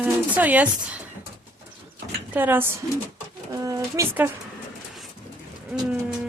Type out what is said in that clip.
Co jest teraz w miskach.